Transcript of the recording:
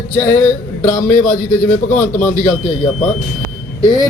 چاہے ڈرامے بازی تے، جیویں بھگونت مان دی گل تے آئیے آپاں، ایہہ۔